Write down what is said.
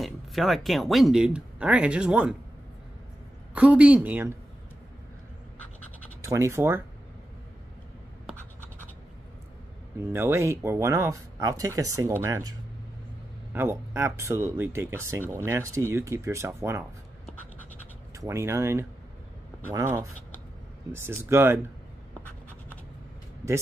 I feel like I can't win, dude. All right, I just won. Cool bean, man. 24. No 8. We're one off. I'll take a single match. I will absolutely take a single. Nasty, you keep yourself one off. 29. One off. This is good. This